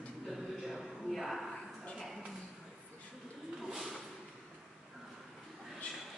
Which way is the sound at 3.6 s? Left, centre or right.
Centre.